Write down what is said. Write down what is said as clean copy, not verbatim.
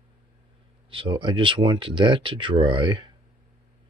So I just want that to dry.